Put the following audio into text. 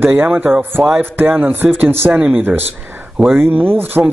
Diameter of 5, 10, and 15 centimeters were removed from